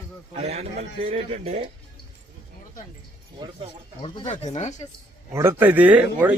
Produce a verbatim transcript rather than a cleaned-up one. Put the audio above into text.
ఆ యానిమల్ పేరేంటండి? ఉడత ఇది.